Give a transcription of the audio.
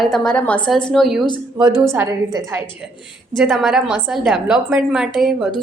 તમારા મસલ્સનો યુઝ વધુ સારી રીતે થાય છે, જે તમારા મસલ ડેવલપમેન્ટ માટે વધુ.